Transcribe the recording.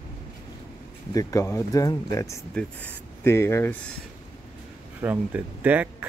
The garden, that's the stairs from the deck.